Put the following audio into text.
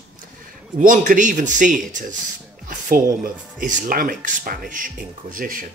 One could even see it as a form of Islamic Spanish Inquisition.